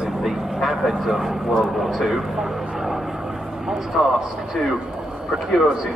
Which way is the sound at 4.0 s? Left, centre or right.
Right.